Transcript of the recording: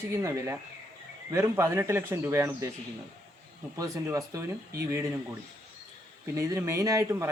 ഉദ്ദേശിക്കുന്ന വില വെറും 18 ലക്ഷം രൂപയാണ് ഉദ്ദേശിക്കുന്നത്. 30 സെൻറ്റ് വസ്തുവിനും ഈ വീടിനും കൂടി. പിന്നെ ഇതിന് മെയിനായിട്ടും.